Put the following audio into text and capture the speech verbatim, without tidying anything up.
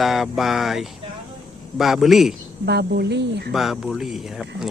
บาย บาเบอรี่ บาโบลี่ค่ะ บาโบลี่นะครับ